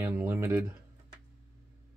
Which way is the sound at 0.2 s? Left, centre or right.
Centre.